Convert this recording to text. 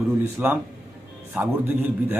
নুরুল ইসলাম, সাগরদিঘির বিধায়ক।